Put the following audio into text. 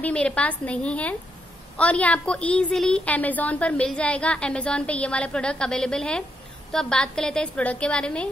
अभी मेरे पास नहीं है और ये आपको ईजिली अमेज़न पर मिल जाएगा। अमेज़न पे ये वाला प्रोडक्ट अवेलेबल है। तो अब बात कर लेते हैं इस प्रोडक्ट के बारे में।